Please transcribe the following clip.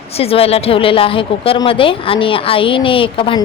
शिजवायला ठेवलेला आहे कुकरमध्ये आणि आईने एका भांड्यात.